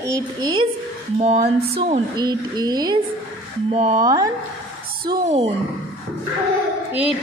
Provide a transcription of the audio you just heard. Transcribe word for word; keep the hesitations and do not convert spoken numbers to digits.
It is monsoon. It is monsoon. It.